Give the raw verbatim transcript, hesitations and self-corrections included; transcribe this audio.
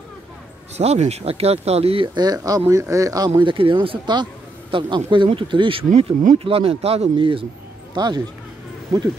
Sabe, gente? Aquela que tá ali é a mãe, é a mãe da criança, tá? Tá uma coisa muito triste, muito, muito lamentável mesmo, tá, gente? Muito